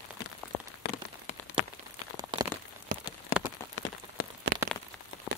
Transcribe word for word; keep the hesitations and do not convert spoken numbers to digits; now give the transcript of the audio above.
(no speech)